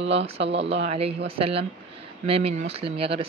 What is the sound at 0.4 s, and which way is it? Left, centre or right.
Speech, right.